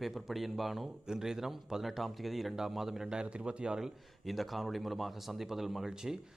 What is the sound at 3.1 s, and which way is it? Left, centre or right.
Speech, right.